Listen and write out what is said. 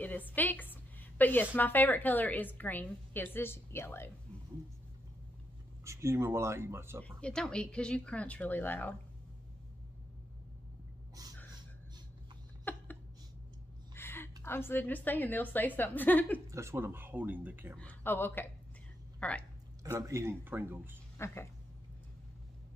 It is fixed. But yes, my favorite color is green. His is yellow. Mm-hmm. Excuse me while I eat my supper. Yeah, don't eat because you crunch really loud. I'm just saying they'll say something. That's when I'm holding the camera. Oh, okay. All right. And I'm eating Pringles. Okay.